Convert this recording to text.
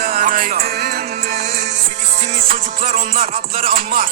Aksa. Filistinli çocuklar onlar, adları Ammar.